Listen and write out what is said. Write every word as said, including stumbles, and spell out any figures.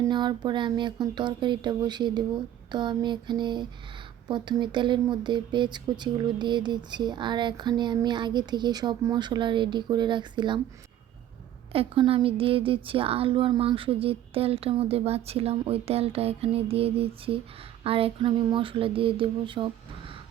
নেওয়ার পরে আমি এখন তরকারিটা বসিয়ে দেব। তো আমি এখানে প্রথমে তেলের মধ্যে পেঁয়াজ কুচিগুলো দিয়ে দিচ্ছি। আর এখানে আমি আগে থেকে সব মশলা রেডি করে রাখছিলাম। এখন আমি দিয়ে দিচ্ছি আলু আর মাংস যে তেলটার মধ্যে বাছছিলাম ওই তেলটা এখানে দিয়ে দিচ্ছি। আর এখন আমি মশলা দিয়ে দেব সব।